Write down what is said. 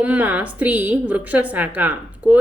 కొమ్మ స్త్రీ, వృక్షశాఖ.